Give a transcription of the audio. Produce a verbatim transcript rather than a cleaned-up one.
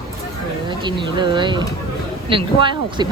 เออ กินนี้เลย หนึ่งถ้วยหกสิบ